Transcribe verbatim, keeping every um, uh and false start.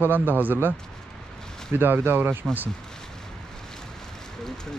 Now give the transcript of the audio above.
Falan da hazırla. Bir daha bir daha uğraşmazsın.